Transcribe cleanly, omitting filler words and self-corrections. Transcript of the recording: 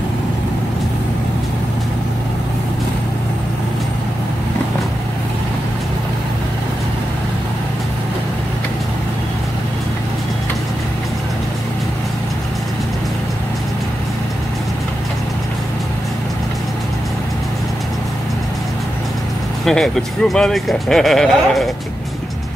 Dočekal, ma nekaj.